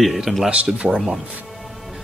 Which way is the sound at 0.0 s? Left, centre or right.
Centre.